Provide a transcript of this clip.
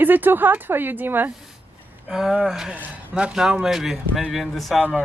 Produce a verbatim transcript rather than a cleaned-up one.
Is it too hot for you, Dima? Uh, not now, maybe. Maybe in the summer.